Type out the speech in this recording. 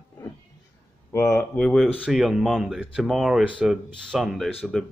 Well, we will see on Monday. Tomorrow is a Sunday, so the